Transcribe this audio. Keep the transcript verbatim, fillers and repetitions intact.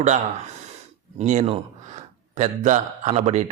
కూడా నేను పెద్ద అనబడే.